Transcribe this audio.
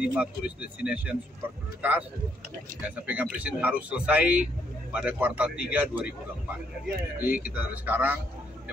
5 tourist destination super prioritas yang sampaikan Presiden harus selesai pada kuartal 3 2024. Jadi kita dari sekarang.